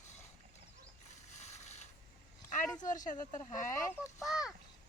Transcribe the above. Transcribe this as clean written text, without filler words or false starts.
2.5 वर्षाचा तर हाय.